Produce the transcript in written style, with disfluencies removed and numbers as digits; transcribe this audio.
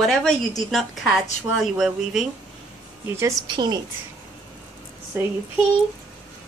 Whatever you did not catch while you were weaving, you just pin it. So you pin.